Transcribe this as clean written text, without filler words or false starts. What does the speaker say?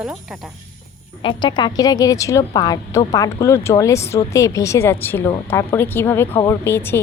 চলো টাটা। একটা কাকিরা গেড়েছিল পাট, তো পাটগুলো জলের স্রোতে ভেসে যাচ্ছিল। তারপরে কিভাবে খবর পেয়েছে।